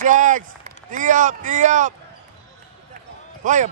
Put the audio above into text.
Jags. D up, D up. Play it.